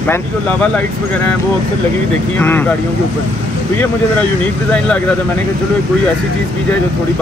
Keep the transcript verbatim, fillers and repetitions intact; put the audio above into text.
मैं जो लावा लाइट्स वगैरह हैं वो अक्सर लगी हुई देखी है मैंने गाड़ियों के ऊपर, तो ये मुझे ज़रा यूनिक डिज़ाइन लग रहा था। मैंने कहा चलो कोई ऐसी चीज़ की जाए जो थोड़ी।